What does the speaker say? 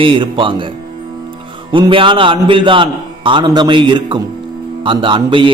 இருப்பாங்க. உண்மையான அன்பில்தான் ஆனந்தமே இருக்கும். அந்த அன்பையே.